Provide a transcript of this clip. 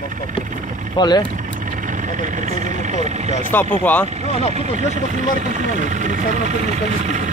Quale? Stoppo qua? No, no, tu continua a filmare continuamente, mi servono per il.